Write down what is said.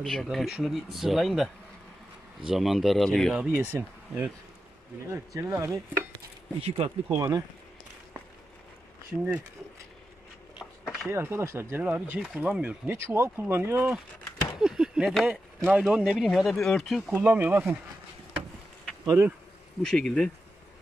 Hadi bakalım şunu bir sırlayın da. Zaman daralıyor. Celal abi yesin. Evet. Evet Celal abi iki katlı kovanı. Şimdi şey arkadaşlar, Celal abi şey kullanmıyor. Ne çuval kullanıyor ne de naylon, ne bileyim ya da bir örtü kullanmıyor. Bakın. Arı bu şekilde.